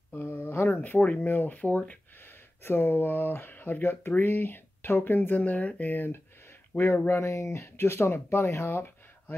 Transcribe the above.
140 mil fork. So I've got 3 tokens in there, and we are running just on a bunny hop.